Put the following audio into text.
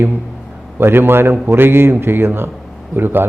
വരുമാനം കുറയുകയും ചെയ്യുന്ന ഒരു കാലം.